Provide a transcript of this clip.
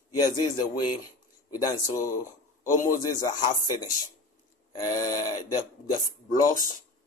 Yes, this is the way we done. So almost this is a half finish. The blocks.